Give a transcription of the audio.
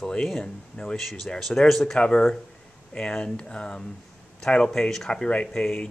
And no issues there. So there's the cover and title page, copyright page.